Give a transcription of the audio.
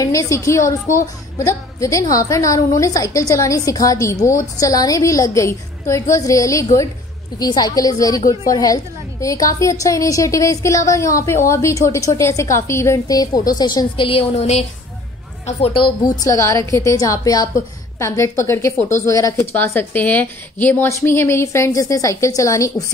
ने सीखी और उसको मतलब with in half an hour उन्होंने साइकिल चलानी सिखा दी, वो चलाने भी लग गई। तो it was really good क्योंकि cycle is very good for health. तो ये काफ़ी अच्छा इनिशिएटिव है। इसके अलावा यहाँ पे और भी छोटे छोटे ऐसे काफ़ी इवेंट थे। फोटो सेशंस के लिए उन्होंने फोटो बूथ्स लगा रखे थे जहाँ पे आप पैम्पलेट पकड़ के फोटोज वगैरह खिंचवा सकते हैं। ये मौसमी है मेरी फ्रेंड जिसने साइकिल चलानी उसी।